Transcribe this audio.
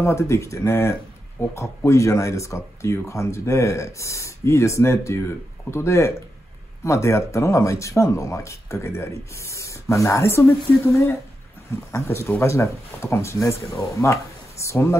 ま出てきてね、お、かっこいいじゃないですかっていう感じで、いいですねっていうことで、まあ出会ったのがまあ一番のまあきっかけであり、まあ慣れ初めっていうとね、なんかちょっとおかしなことかもしれないですけど、まあそんな